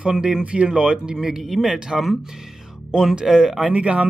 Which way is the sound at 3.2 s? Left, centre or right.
Centre.